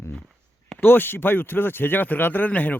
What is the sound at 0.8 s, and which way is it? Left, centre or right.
A man's voice, left.